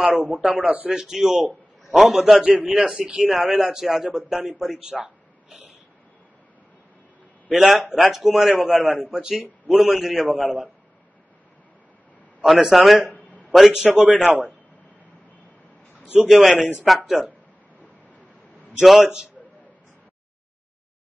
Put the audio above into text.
મોટા મોટા શ્રેષ્ઠીઓ, બધા જે વીણા શીખીને આવેલા છે, આજે બધાની પરીક્ષા. પેલા રાજકુમારે વગાડવાની, પછી ગુણમંજરીએ વગાડવાની, અને સામે પરીક્ષકો બેઠા હોય. શું કહેવાય ને, ઇન્સ્પેક્ટર, જજ.